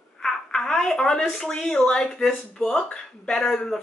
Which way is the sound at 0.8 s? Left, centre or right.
Centre.